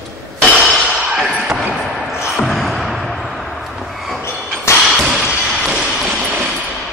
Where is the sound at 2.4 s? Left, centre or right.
Centre.